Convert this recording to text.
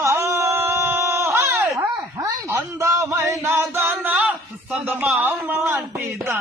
అందమైన దానా, సందమామ లాంటి.